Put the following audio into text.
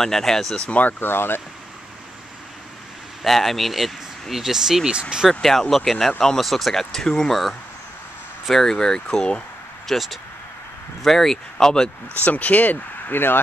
That has this marker on it. That, I mean, you just see these tripped out looking. That almost looks like a tumor. Very, very cool. Just very, oh, but some kid, you know, I